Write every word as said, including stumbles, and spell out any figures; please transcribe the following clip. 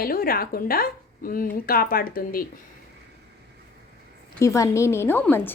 రాకుండా కాపాడుతుంది. ఇవన్నీ నేను మంచి.